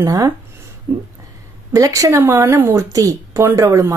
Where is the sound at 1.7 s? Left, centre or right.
Right.